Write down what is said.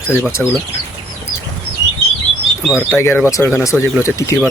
এই বাচ্চাগুলো। আবার টাইগারের বাচ্চা ওখানে আছে, যেগুলো হচ্ছে তিতির।